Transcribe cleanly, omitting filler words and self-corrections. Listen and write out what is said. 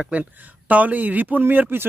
রাখলেন। তাহলে এই রিপন মিয়ার পিছনে।